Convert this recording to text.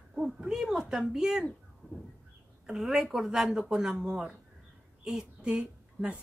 Cumplimos también recordando con amor este nacimiento.